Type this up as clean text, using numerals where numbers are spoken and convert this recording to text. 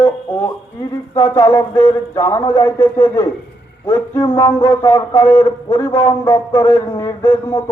ও e-rickshaw চালকদের জানানো যাইতেছে যে পশ্চিমবঙ্গ সরকারের পরিবহন দপ্তরের নির্দেশ মতো।